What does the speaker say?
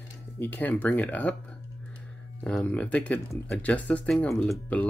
You can't bring it up. If they could adjust this thing, I would look.